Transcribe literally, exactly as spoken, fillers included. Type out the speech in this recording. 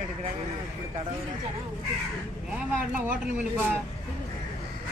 எடுக்கிறாங்க இப்படி கடவுளை. ஏமா ஹோட்டல் மீனுப்பா.